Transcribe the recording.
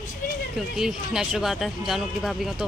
क्योंकि नेचुरल बात है, जानू की भाभी को तो।